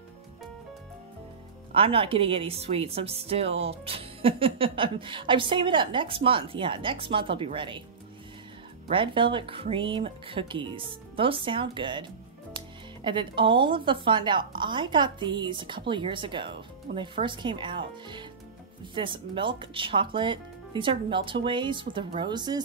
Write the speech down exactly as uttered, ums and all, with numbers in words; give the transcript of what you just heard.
I'm not getting any sweets. I'm still, I'm, I'm saving up next month. Yeah, next month I'll be ready. Red velvet cream cookies. Those sound good. And then all of the fun. Now, I got these a couple of years ago when they first came out. This milk chocolate. These are meltaways with the roses.